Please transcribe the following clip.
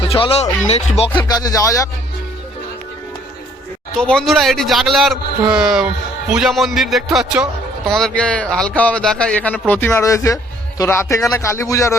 তো চলো নেক্সট বক্সের কাছে যাওয়া যাক। তো বন্ধুরা, এটি জাগলার পূজা মন্দির দেখতে পাচ্ছ, তোমাদেরকে হালকাভাবে দেখাই। এখানে প্রতিমা রয়েছে। তো রাতে এখানে কালী পূজা রয়েছে।